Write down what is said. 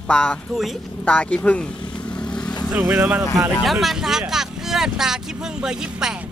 ปลา ถุย ตาขี้ผึ้ง สรุปเป็นน้ำมันปลาเลย น้ำมันทากากเกลือตาขี้ผึ้งเบอร์28